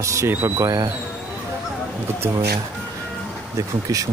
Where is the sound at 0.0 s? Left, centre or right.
Right.